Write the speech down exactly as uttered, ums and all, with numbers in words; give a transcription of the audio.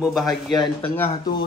Bahagian tengah tu.